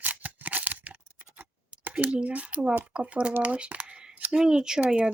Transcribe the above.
Блін, лапка порвалась. Ну нічого, я.